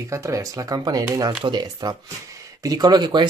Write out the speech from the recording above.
Attraverso la campanella in alto a destra. Vi ricordo che